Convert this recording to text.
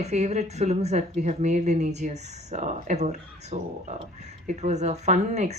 Favorite films that we have made in AGS ever. So it was a fun.